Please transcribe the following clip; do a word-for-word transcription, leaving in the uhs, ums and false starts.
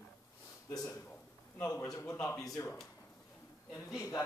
this integral. In other words, it would not be zero. And indeed, that